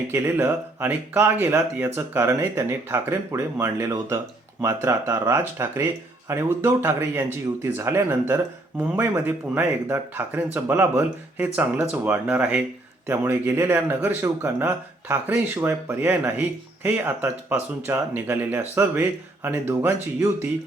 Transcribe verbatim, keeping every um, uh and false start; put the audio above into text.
केलेलं आणि का गेलात याचं कारणही त्यांनी ठाकरेंपुढे मांडलेलं होतं. मात्र आता राज ठाकरे आणि उद्धव ठाकरे यांची युती झाल्यानंतर मुंबईमध्ये पुन्हा एकदा ठाकरेंचं बलाबल हे चांगलंच वाढणार आहे. त्यामुळे गेलेल्या नगरसेवकांना ठाकरेंशिवाय पर्याय नाही हे आतापासूनच्या निघालेल्या सर्वे आणि दोघांची युती.